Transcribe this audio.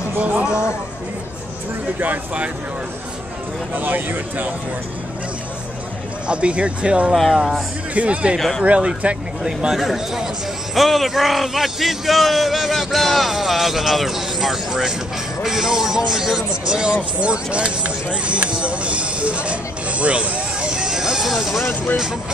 Blah, blah, blah. He threw the guy 5 yards. How long are you in town for? I'll be here till Tuesday, but really technically Monday. Oh, the Browns, my team's going, blah, blah, blah. That was another heartbreaker. Well, you know, we've only been in the playoffs 4 times since 1970. Really? That's when I graduated from